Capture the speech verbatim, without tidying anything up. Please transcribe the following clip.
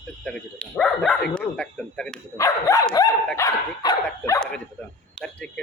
தகஜிட்டதும் தற்றிக்கு டக்குன் தகஜிட்டதும் டக்குன் திக்கு டக்குன் தகஜிட்டதும் தற்றிக்கு.